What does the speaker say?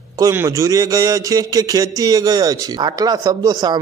કોઈ મજૂરીએ ગયા છે કે ખેતીએ ગયા છે? આટલા શબ્દો.